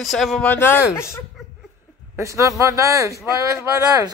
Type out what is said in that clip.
It's over my nose. It's not my nose. Where's my nose?